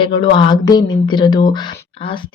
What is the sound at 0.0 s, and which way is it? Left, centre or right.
Speech, centre.